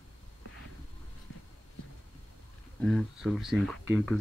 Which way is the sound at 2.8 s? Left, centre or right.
Centre.